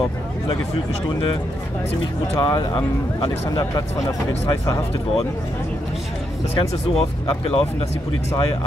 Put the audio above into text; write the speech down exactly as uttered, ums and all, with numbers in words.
Einer gefühlten Stunde ziemlich brutal am Alexanderplatz von der Polizei verhaftet worden. Das Ganze ist so oft abgelaufen, dass die Polizei